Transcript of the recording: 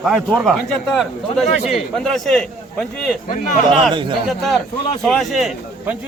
काय चोर का? 75, 1400, 1500, 25, 50, 75, 1600, 25.